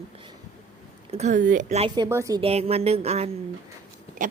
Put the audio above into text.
คือ lightsaber สีแดงมาหนึ่งอัน